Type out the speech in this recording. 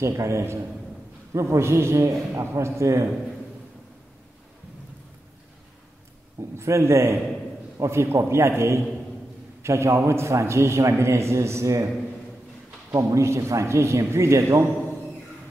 Fiecare. Grupul Jiji a fost un fel de, o fi copiat ei, ceea ce au avut francezii, mai bine zis comuniștii francezi, în Puy de Dôme.